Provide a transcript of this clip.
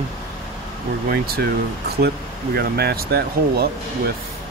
We're going to clip, we're going to match that hole up with